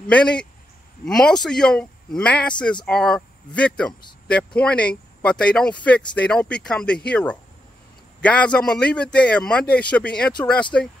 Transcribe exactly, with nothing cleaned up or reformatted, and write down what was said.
Many, most of your masses are victims. They're pointing, but they don't fix. They don't become the hero. Guys, I'm gonna leave it there. Monday should be interesting.